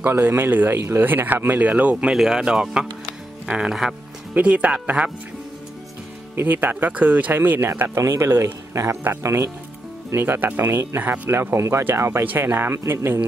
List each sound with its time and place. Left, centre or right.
0.0 s speech: right
2.1 s speech: centre
6.3 s speech: right
10.1 s speech: right